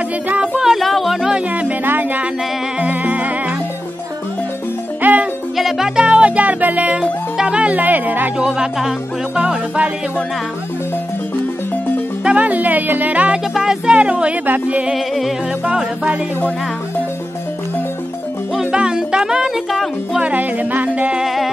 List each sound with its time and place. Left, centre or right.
0.6 s music: centre
1.5 s music: right
5.0 s music: right
5.6 s music: centre
6.0 s music: centre
8.4 s music: centre
12.3 s music: right
13.6 s music: centre; by 14.9 s right
14.9 s music: centre
15.6 s music: centre
16.3 s music: left
18.5 s music: centre
20.2 s music: right
21.2 s music: centre